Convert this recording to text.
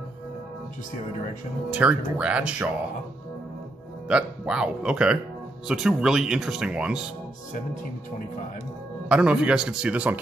Just the other direction. Terry Bradshaw. That, wow, okay. So two really interesting ones. 17 to 25. I don't know if you guys could see this on